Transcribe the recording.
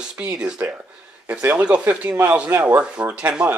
Speed is there. If they only go 15 miles an hour or 10 miles,